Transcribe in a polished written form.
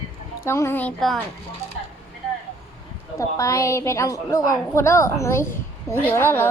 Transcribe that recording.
ลองให้ก่อน ต่อไปเป็นเอาลูกอะโวคาโดหนูหิวแล้วเหรอ?